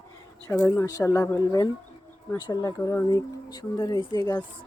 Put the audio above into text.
সবাই মাশাআল্লাহ বলবেন। মাশাআল্লাহ করে অনেক সুন্দর হয়েছে গাছ।